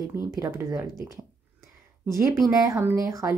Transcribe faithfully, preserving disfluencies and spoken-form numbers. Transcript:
पिएँ, फिर आप रिज़ल्ट देखें। ये पीना है हमने खाली।